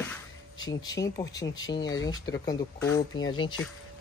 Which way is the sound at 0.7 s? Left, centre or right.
Centre.